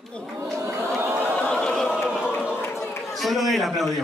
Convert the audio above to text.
Solo él aplaudió.